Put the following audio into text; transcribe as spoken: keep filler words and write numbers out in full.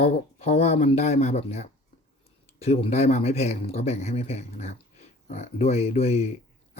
เพราะว่ามันได้มาแบบเนี้ย คือผมได้มาไม่แพง ผมก็แบ่งให้ไม่แพงนะครับ ด้วยด้วย